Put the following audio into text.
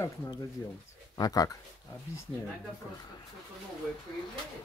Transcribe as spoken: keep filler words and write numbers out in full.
Так надо делать. А как? Объясняю. Иногда просто что-то новое появляется.